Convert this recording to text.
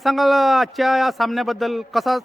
सांगाल आजच्या या सामन्याबद्दल, कसा?